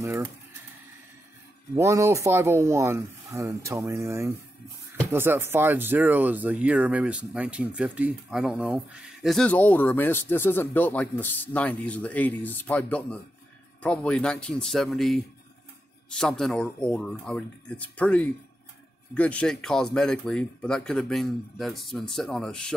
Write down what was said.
There. 10501. That didn't tell me anything. Unless that 50 is the year, maybe it's 1950. I don't know. This is older. I mean, this isn't built like in the 90s or the 80s. It's probably built in the probably 1970 something or older. It's pretty good shape cosmetically, but that could have been that it's been sitting on a shelf.